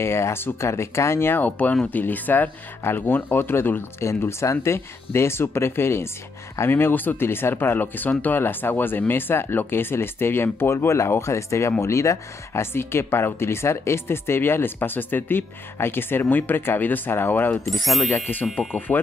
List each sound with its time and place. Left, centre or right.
0.0 s speech: left
17.6 s ding: centre
18.1 s speech: left